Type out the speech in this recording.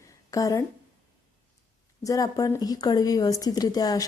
कारण जर आपण ही कडवी व्यवस्थितरित्या अशा